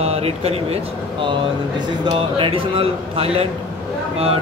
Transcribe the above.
Red curry veg. This is the traditional Thailand.